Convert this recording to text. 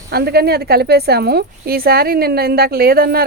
అందుకని అది కలిపేసాము. ఈసారి నిన్న ఇందాక లేదన్నారు.